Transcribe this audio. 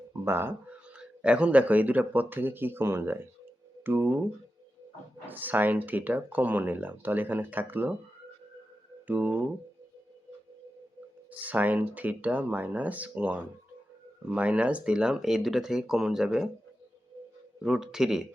বা এখন দেখো, এই দুটা পদ থেকে কি কমন যায়? Two sine theta common নিলাম। তাহলে এখানে থাকলো two sine theta minus one, minus দিলাম, এই দুটো থেকে কমন যাবে রুট থ্রি।